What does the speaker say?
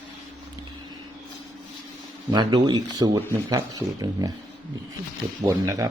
มาดูอีกสูตรหนึ่งครับ สูตรหนึ่งนะ สูตรบนนะครับ